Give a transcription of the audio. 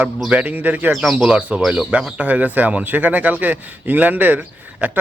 ব্যাটিংদেরকে একদম বোলার চোবাইলো, ব্যাপারটা হয়ে গেছে এমন। সেখানে কালকে ইংল্যান্ডের একটা